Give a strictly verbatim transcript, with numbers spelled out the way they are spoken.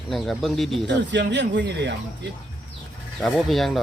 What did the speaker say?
นั่นก็เบิ่งดีๆครับ เสียงเพียงคุยเหลี่ยมที่ ก็บ่เป็นหยังดอก